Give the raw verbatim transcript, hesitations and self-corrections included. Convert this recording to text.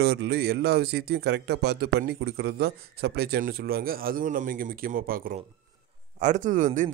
எல்லா விஷயத்தையும் கரெக்டாக பார்த்து பண்ணி கொடுக்குறது தான் சப்ளை செயின்னு சொல்லுவாங்க. அதுவும் நம்ம இங்கே முக்கியமாக பார்க்குறோம். அடுத்தது வந்து.